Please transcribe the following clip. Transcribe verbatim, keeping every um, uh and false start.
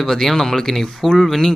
பார்த்தீங்கன்னா நம்மளுக்கு இன்னைக்கு ஃபுல் வின்னிங்.